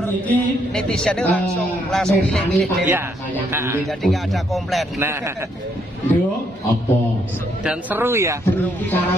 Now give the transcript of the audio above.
Netizen itu langsung langsung milih-milih. Jadi nggak ada komplain. Nah, Yo, apa? Dan seru ya. Seru.